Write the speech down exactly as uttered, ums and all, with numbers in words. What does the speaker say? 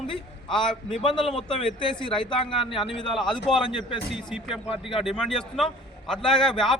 ఉంది. ఆ నిబంధనలు మొత్తం ఎత్తేసి రైతాంగాన్ని అన్ని విధాలు ఆదుకోవాలని చెప్పేసి సిపిఎం పార్టీగా డిమాండ్ చేస్తున్నాం. అట్లాగే వ్యాపార.